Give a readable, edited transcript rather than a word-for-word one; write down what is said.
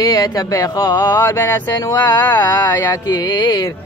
את הבכור בן השנואה יקיר.